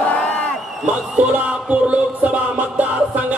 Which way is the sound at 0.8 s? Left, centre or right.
Right.